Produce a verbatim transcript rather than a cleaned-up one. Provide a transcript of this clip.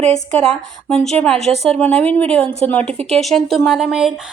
Press करा, म्हणजे माझ्या सर्व नवीन व्हिडिओंचं नोटिफिकेशन तुम्हाला मिळेल.